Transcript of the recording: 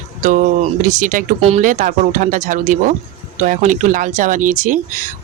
তো বৃষ্টিটা একটু কমলে তারপর উঠানটা ঝাড়ু দিব। তো এখন একটু লাল চা বানিয়েছি।